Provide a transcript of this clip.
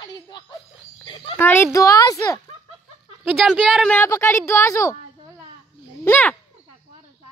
Kali duasu. Pijam pilar me apa kali duasu? Nah.